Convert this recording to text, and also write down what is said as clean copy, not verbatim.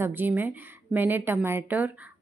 सब्जी में मैंने टमाटर।